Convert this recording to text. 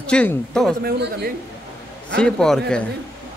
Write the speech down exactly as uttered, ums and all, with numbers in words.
Chin, todos. Yo tomé uno también. Sí, porque.